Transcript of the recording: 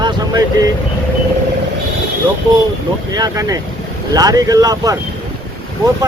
સમયથી લોકો ત્યાં કને લારી ગલ્લા પર કોઈ પણ.